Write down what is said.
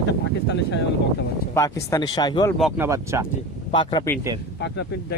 পাকিস্তানি শাহিওয়াল বকনা বাচ্চা। পাকিস্তানি শাহিওয়াল বকনা বাচ্চা, পাকড়া প্রিন্টের। পাকড়া প্রিন্ট।